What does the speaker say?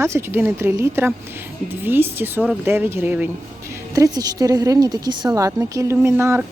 1,3 літра, 249 гривень. 34 гривні такі салатники Люмінар.